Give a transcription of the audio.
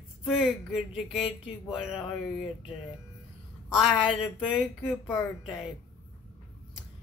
Very good to get you 100 yesterday. I had a very good birthday.